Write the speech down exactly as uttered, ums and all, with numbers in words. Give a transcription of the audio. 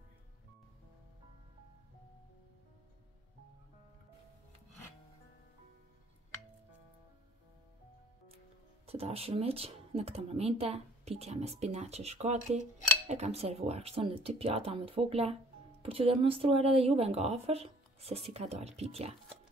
Të dashur miq, në këto momente pitja me spinaq është gati, e kam servuar kështu në dy pjata më të vogla për t'ju demonstruar edhe juve nga afër se si ka dalë pitja.